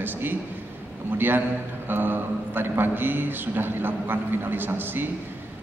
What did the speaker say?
PSSI. Kemudian tadi pagi sudah dilakukan finalisasi.